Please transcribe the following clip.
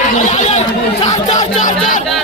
4 4 4 4.